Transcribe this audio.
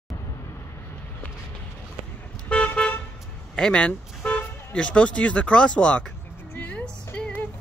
Hey man, you're supposed to use the crosswalk.